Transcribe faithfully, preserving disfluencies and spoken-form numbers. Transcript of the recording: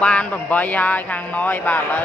បានប្រាំបីហើយខាងណយបាទឥឡូវ។